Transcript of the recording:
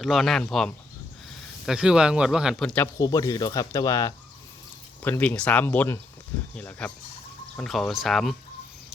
รอนานพร้อม ก็คือว่างวดว่าหันเพิ่นจับคู่บ่ถือดอกครับ แต่ว่า เพิ่นวิ่ง3บน นี่แหละครับ มันเข้า3